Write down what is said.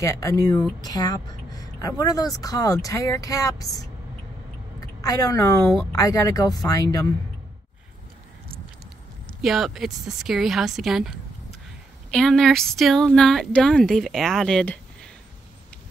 Get a new cap. What are those called? Tire caps? I don't know. I gotta go find them. Yep, it's the scary house again. And they're still not done. They've added.